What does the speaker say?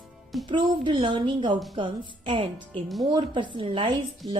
Improved learning outcomes and a more personalized